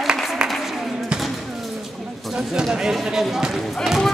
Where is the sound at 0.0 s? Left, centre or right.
Centre.